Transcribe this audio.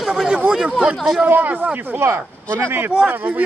Мы не будем. Хоть папуасский флаг, он имеет право.